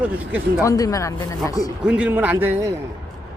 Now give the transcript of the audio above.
죽겠습니다. 건들면 안 되는 아, 날씨. 건들면 안 돼.